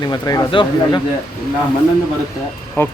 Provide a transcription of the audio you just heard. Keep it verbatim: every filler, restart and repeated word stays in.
ನಿಮ್ಮ ಹತ್ರ ಇರೋದು? ಎಲ್ಲ ಇದೆ, ಎಲ್ಲ ಮಣ್ಣನ್ನು ಬರುತ್ತೆ. ಓಕೆ.